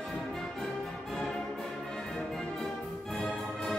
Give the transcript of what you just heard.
(no speech)